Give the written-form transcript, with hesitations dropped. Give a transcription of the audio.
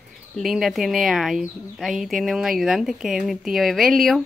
Linda tiene ahí tiene un ayudante que es mi tío Evelio.